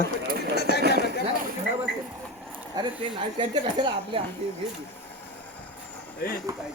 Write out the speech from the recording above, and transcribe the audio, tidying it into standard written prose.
अरे ते नाही, त्यांच्या कशाला आपले आमचे घे.